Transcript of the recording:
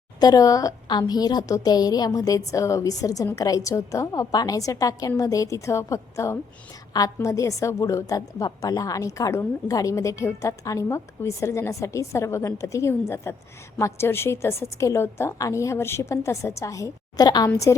तर आम्ही राहतो त्या एरियामध्येच विसर्जन करायचं होतं. पाण्याच्या टाक्यांमध्ये तिथं फक्त आतमध्ये असं बुडवतात बाप्पाला आणि काढून गाडीमध्ये ठेवतात आणि मग विसर्जनासाठी सर्व गणपती घेऊन जातात. मागच्या वर्षी तसंच केलं होतं आणि ह्या वर्षी पण तसंच आहे. तर आमचे.